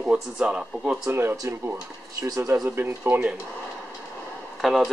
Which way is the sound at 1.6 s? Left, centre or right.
Right.